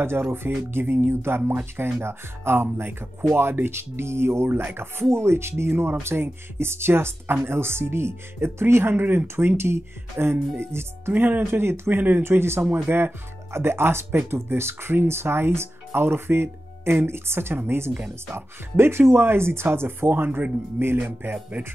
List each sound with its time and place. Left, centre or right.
0.0 s speech: right
11.1 s speech: right
11.6 s speech: right